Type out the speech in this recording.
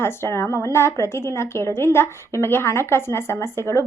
ಸಹಸ್ರನಾಮವನ್ನು ಪ್ರತಿದಿನ ಕೇಳೋದ್ರಿಂದ ನಿಮಗೆ ಹಣಕಾಸಿನ ಸಮಸ್ಯೆಗಳು.